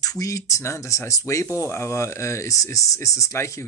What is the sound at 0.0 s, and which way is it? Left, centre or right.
Speech, left.